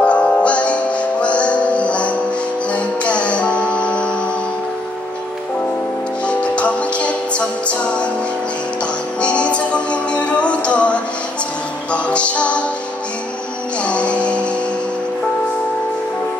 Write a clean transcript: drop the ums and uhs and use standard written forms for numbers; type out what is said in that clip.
เอาไว้วันหลังละกัน แต่พอมาคิดทบทวนในตอนนี้เธอคงยังไม่รู้ตัวเธอบอกชอบยังไง